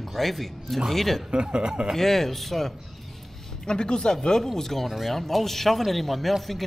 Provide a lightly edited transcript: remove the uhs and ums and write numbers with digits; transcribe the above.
Gravy to eat it. Yeah, it was so. And because that verbal was going around, I was shoving it in my mouth thinking.